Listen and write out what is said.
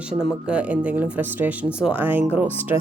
നമുക്ക് എന്തെങ്കിലും ഫ്രസ്ട്രേഷൻസോ ആങ്കറോ സ്ട്രെസ്.